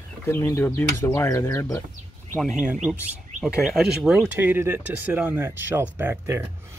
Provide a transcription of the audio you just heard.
Didn't mean to abuse the wire there, but one hand, oops. Okay, I just rotated it to sit on that shelf back there.